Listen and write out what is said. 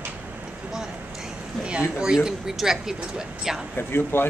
If you want it. Or you can redirect people to it. Yeah. Have you applied?